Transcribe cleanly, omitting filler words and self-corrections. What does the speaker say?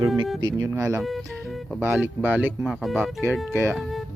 Ivermectin. Yun nga lang, pabalik-balik mga kabakyard, kaya.